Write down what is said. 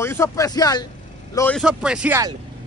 Lo hizo especial, lo hizo especial.